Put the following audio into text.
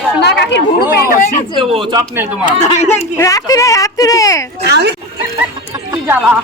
না, কাকির ভুরু পেট হয়ে গেছে। দেবো, চাপ নেই তোমার। রাত্রিরে রাত্রিরে। কি জ্বালা।